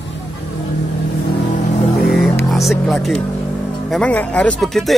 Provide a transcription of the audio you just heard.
Lebih asik lagi. Memang harus begitu.